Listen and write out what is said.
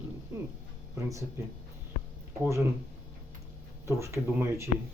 Ну, в принципі, кожен трошки думаючий.